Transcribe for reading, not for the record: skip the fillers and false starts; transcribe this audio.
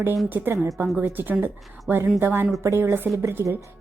ചിത്രങ്ങൾ പങ്കുവച്ചിട്ടുണ്ട്. വരുൺ ധവാൻ ഉൾപ്പെടെയുള്ള സെലിബ്രിറ്റികൾ.